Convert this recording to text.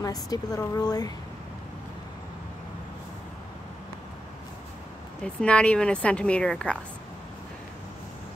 My stupid little ruler. It's not even a centimeter across.